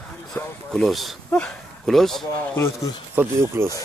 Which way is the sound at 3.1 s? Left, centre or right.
Right.